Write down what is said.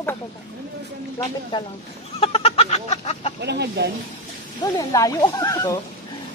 Lapit ka lang. Walang hagdan? Doon eh, layo. Ito.